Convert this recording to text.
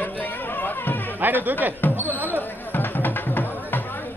నాయుడు దూకే.